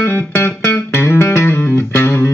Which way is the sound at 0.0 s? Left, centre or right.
Left.